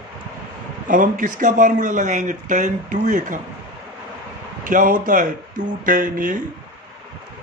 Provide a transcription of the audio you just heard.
अब हम किसका फार्मूला लगाएंगे? tan 2a का। क्या होता है? 2 tan A।